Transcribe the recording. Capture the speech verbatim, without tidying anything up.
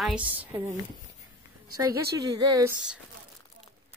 Ice, and then, so I guess you do this.